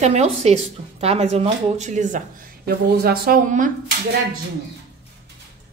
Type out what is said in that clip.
É meu cesto, tá? Mas eu não vou utilizar. Eu vou usar só uma gradinha.